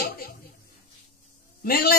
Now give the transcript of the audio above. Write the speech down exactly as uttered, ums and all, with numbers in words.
Meghalaya.